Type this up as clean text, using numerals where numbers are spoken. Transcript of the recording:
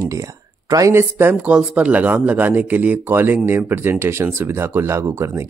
India. Try ने spam calls पर लगाम लगाने के लिए calling name presentation सुविधा को लागू करने।